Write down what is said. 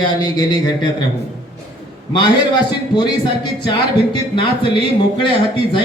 आली गेली घरट्यात राहून. माहेरवाशीन पोरीसारखी चार भिंतीत नाचली, मोकळ्या हाती जाई.